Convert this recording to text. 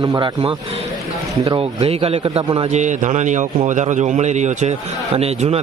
Number 8માં. મિત્રો, ગઈકાલે કરતાં પણ આજે ધાણાની આવકમાં વધારો જોવા મળી રહ્યો છે અને જૂના.